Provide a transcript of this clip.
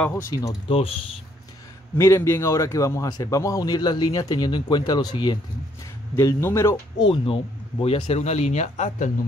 Sino 2. Miren bien ahora qué vamos a hacer. Vamos a unir las líneas teniendo en cuenta lo siguiente. Del número 1 voy a hacer una línea hasta el número